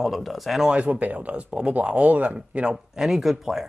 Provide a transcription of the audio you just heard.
Ronaldo does, analyze what Bale does, blah, blah, blah, all of them, you know, any good player.